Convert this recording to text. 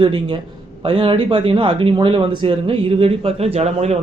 அடிங்க. 16 அடி பார்த்தீங்கன்னா அக்னி மூலையில் வந்து சேருங்க. 20 அடி பார்த்தீங்கன்னா ஜலமூலையில்.